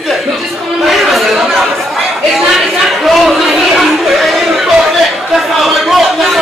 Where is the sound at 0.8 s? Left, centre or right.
Centre.